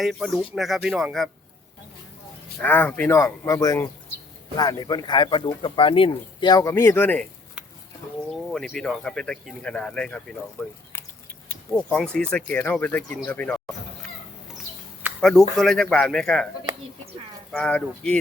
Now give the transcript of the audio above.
ปลาดุกนะครับ พี่น้องครับ อ้าวพี่น้องมาเบิง ร้านนี้เพิ่นขายปลาดุกกับปลานิ่นแก้วกับมีตัวนี่ โอ้นี่พี่น้องครับเป็นตะกินขนาดเลยครับพี่น้องเบิง โอ้ของศรีสะเกษเฮาเป็นตะกินครับพี่น้อง ปลาดุกตัวละจักบาทไหมค่ะ ก็ไป25 ปลาดุก